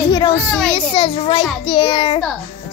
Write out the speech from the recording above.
If you don't see, it says right there.